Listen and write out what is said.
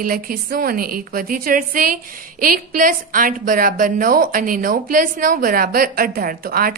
લખીશું અને એક વધી જશે. 1 પ્લસ 8 બરાબર 9 અને 9 પ્લસ 9 બરાબર 18, તો 8.